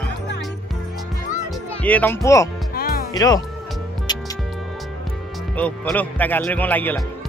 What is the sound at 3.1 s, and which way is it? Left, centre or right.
Speech, centre.